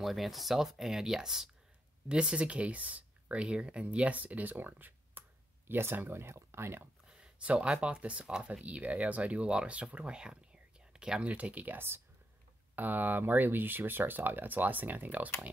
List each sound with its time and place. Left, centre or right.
0.0 s speech: centre; by 6.9 s right
7.1 s speech: centre